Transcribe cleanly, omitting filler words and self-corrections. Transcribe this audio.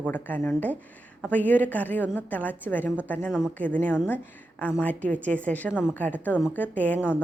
കൊടുക്കാനുണ്ട്. അപ്പോൾ ഈ ഒരു കറി ഒന്ന് തിളച്ച് വരുമ്പോൾ തന്നെ നമുക്കിതിനെ ഒന്ന് മാറ്റി വെച്ചതിന് ശേഷം നമുക്കടുത്ത് നമുക്ക് തേങ്ങ ഒന്ന്